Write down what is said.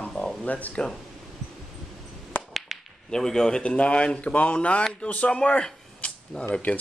Ball. Let's go. There we go. Hit the 9. Come on, 9. Go somewhere. Not up against.